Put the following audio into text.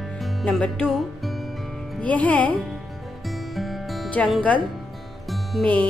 Number 2, यह जंगल में।